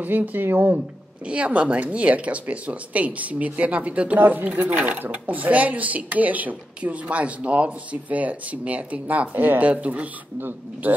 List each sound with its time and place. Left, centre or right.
0.0 s speech: right
1.2 s speech: right
4.2 s speech: right
9.7 s speech: right